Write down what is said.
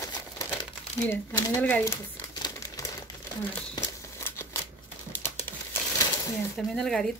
Miren, también delgaditos. A ver. Miren, también delgaditos.